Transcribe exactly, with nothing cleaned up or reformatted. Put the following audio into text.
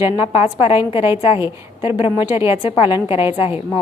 ज्यांना पाच पारायण करायचं आहे तर ब्रह्मचर्याचे पालन करायचं आहे.